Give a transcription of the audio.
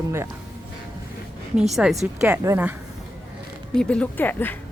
เลยอะ มีใส่ชุดแกะด้วยนะ มีเป็นลูกแกะด้วย